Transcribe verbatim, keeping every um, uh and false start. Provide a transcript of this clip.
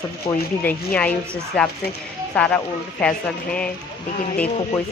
कोई भी नहीं आई, उस हिसाब से सारा ओल्ड फैशन है। लेकिन देखो कोई।